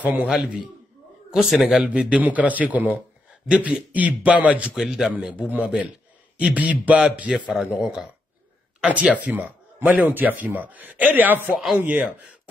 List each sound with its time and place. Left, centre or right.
0.0 s speech: right
1.3 s speech: centre
1.8 s speech: right
3.4 s a man's voice: right
4.7 s speech: centre
5.4 s a man's voice: right
7.6 s speech: centre
8.8 s a man's voice: right
11.5 s speech: centre
11.8 s speech: right